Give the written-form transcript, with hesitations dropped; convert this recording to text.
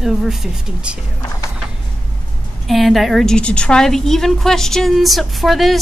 Over 52. And I urge you to try the even questions for this.